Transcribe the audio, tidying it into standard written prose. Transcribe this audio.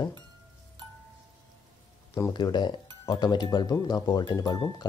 നമുക്കിവിടെ ഓട്ടോമാറ്റിക് ബൾബും 40 വോൾട്ടിന്റെ ബൾബും.